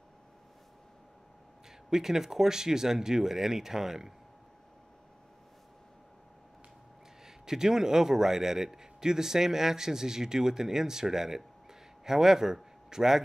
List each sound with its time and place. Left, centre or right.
1.9 s a man's voice: centre
7.2 s a man's voice: centre